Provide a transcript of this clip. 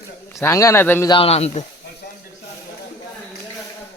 सांगा ना, तर मी जाऊन आणतो.